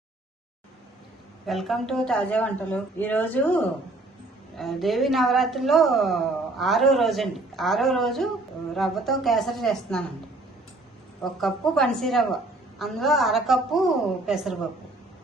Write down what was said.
Welcome to తాజా వంటలు. ఈరోజు దేవి నవరాత్రిలో ఆరో రోజు అండి. ఆరో రోజు రవ్వతో కేసరి చేస్తున్నానండి. ఒక కప్పు బన్సీ రవ్వ, అందులో అరకప్పు పెసరపప్పు.